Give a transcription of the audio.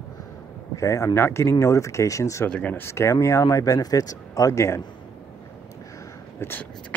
Okay, I'm not getting notifications, so they're going to scam me out of my benefits again. It's